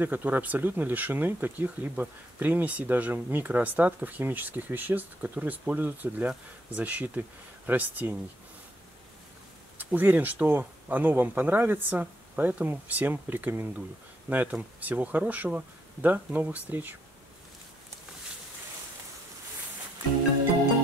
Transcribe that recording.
Которые абсолютно лишены каких-либо примесей, даже микроостатков химических веществ, которые используются для защиты растений. Уверен, что оно вам понравится, поэтому всем рекомендую. На этом всего хорошего, до новых встреч!